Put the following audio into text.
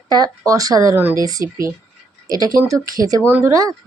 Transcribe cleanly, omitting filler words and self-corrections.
একটা অসাধারণ রেসিপি। এটা কিন্তু খেতে বন্ধুরা।